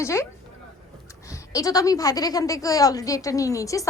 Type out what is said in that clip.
এটা তো আমি ভাইদের এখান থেকে অলরেডি একটা নিয়ে নিয়েছি।